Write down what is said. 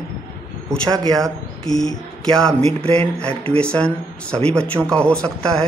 पूछा गया कि क्या mid brain activation सभी बच्चों का हो सकता है।